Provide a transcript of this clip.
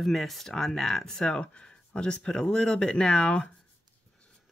Mist on that. So I'll just put a little bit now.